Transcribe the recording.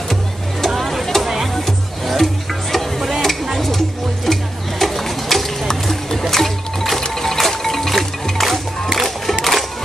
ព្រះនៅមួយទៀត។